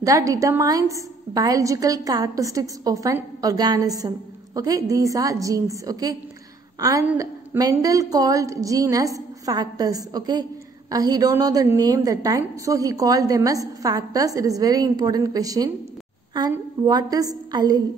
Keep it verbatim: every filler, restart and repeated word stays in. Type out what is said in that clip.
That determines biological characteristics of an organism. Okay, these are genes. Okay, and Mendel called gene as factors. Okay, uh, he don't know the name that time, so he called them as factors. It is very important question. And what is allele?